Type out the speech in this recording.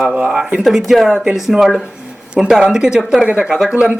ఇంత విద్య తెలిసిన వాళ్ళు ఉంటారు. అందుకే చెప్తారు కదా, కథకులంతా.